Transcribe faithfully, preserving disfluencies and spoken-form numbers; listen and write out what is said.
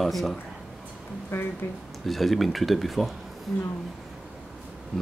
Big. Very big. Has it been treated before? No.